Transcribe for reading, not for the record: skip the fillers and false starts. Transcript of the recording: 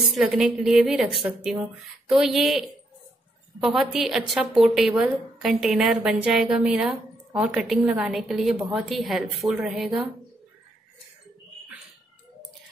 लगने के लिए भी रख सकती हूँ। तो ये बहुत ही अच्छा पोर्टेबल कंटेनर बन जाएगा मेरा और कटिंग लगाने के लिए बहुत ही हेल्पफुल रहेगा।